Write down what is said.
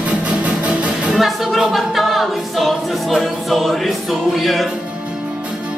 На сугробах талых солнце свой узор рисует.